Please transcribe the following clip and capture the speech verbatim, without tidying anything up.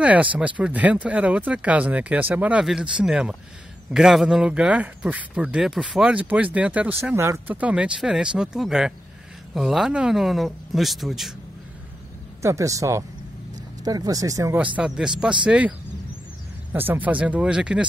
Essa, mas por dentro era outra casa, né? Que essa é a maravilha do cinema. Grava num lugar, por, por, de, por fora, depois dentro era o cenário totalmente diferente no outro lugar. Lá no, no, no, no estúdio. Então, pessoal, espero que vocês tenham gostado desse passeio. Nós estamos fazendo hoje aqui nesse